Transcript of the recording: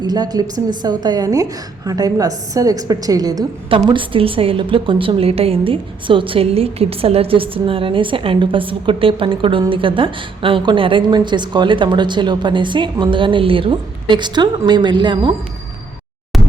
ఇలా clips miss అవుతాయని ఆ టైంలో అస్సలు ఎక్స్పెక్ట్ చేయలేదు. తమ్ముడు స్టిల్స్ అయ్యే లోపల కొంచెం లేట్ అయ్యింది. సో చెల్లి కిడ్స్ అలర్ట్ చేస్తున్నారనేసి అండ్ పసుపు కొట్టే పని కూడా ఉంది కదా, కొన్ని అరేంజ్మెంట్ చేసుకోవాలి తమ్ముడు వచ్చే లోపు అనేసి ముందుగానే వెళ్ళారు. నెక్స్ట్ మేము వెళ్ళాము.